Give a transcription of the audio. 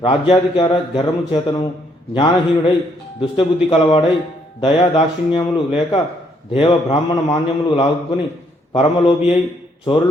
రాజ్యాధికార గర్వము చేతను జ్ఞానహీనుడై దుష్టబుద్ధి కలవాడై దయా దాక్షిణ్యములు లేక దేవ బ్రాహ్మణ మాన్యములు లాగుకొని పరమలోభి అయి చోరుల.